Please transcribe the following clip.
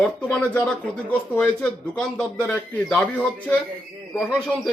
বর্তমানে যারা ক্ষতিগ্রস্ত হয়েছে দোকানদারদের একটি দাবি হচ্ছে প্রশাসন।